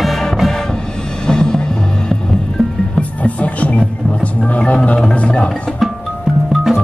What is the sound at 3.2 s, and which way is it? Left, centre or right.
Music, left.